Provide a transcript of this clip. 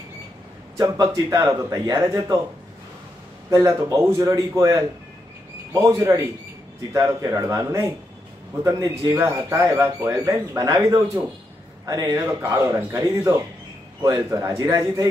ચંપક ચિતારો તો તૈયાર જ હતો. પહેલા તો બહુ જ રડી કોયલ, બહુ જ રડી. ચિતારો કે રડવાનું નહીં, હું તમને જેવા હતા એવા કોયલબેન બનાવી દઉં છું. અને એને તો કાળો રંગ કરી દીધો. કોયલ તો રાજી રાજી થઈ.